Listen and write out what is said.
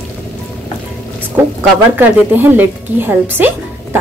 इसको कवर कर देते हैं लिड की हेल्प से।